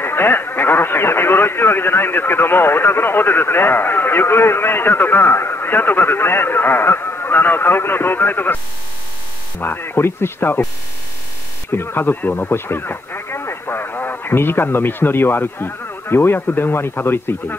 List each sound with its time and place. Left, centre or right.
0.0 s a man's voice: left
9.6 s a man's voice: left
11.7 s speech: left